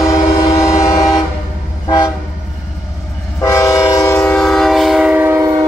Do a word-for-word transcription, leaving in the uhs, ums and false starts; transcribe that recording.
(no speech)